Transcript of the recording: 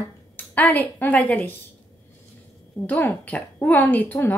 Allez, on va y aller. Donc, où en est ton